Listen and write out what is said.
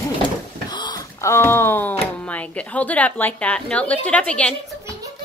Oh my good. Hold it up like that. No, lift it up again.